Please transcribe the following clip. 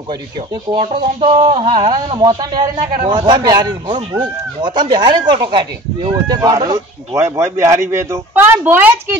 કર્યું કયો? એ કોટો તો આમ તો હા મોતા બિહારી ના કરે. મોતા બિહારી, મોતા બિહારી કોટો કાઢ્યો. એવું તે કોટો ભોય ભોય બિહારી બે તો. પણ ભોય જ.